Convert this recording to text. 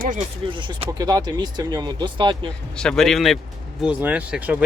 Можна собі вже щось покидати, місця в ньому достатньо. Ще би рівний був, знаєш, якщо б.